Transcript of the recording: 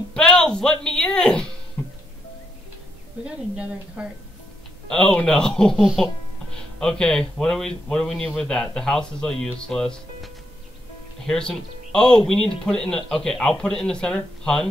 Bells, let me in! We got another cart. Oh no. Okay, what do we need with that? The houses are useless. Here's some. Oh, we need to put it in the. Okay, I'll put it in the center. Hun.